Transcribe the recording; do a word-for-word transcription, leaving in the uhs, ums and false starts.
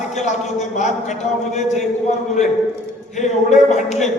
देखील आठवते, मान खटावमध्ये जयकुमार गोरे हे एवढे भांडले.